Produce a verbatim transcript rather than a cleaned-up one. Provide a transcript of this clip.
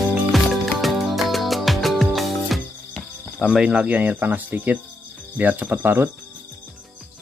Tambahin lagi air panas sedikit biar cepat larut.